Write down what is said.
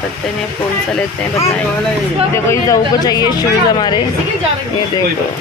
पता नहीं अब कौन सा लेते हैं बताएं। देखो इस जऊ को चाहिए शूज़ हमारे, ये देखो।